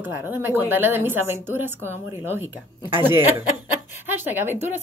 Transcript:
Claro, déjame contarle de mis aventuras con Amor y Lógica. Ayer. #aventuras.